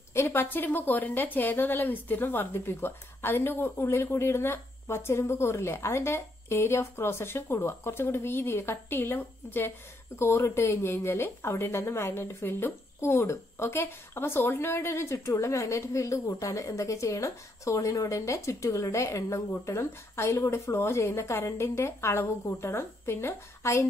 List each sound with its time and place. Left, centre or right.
0.1 s a woman's voice: left